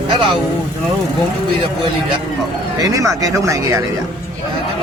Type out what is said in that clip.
အဲ့ဒါကိုကျွန်တော်တို့ဂုဏ်ပြုပေးတဲ့ပွဲလေးဗျ။ ဟုတ်ဘယ်နေ့မှကယ်ထုတ်နိုင်ခဲ့ရလဲဗျ။ ကျွန်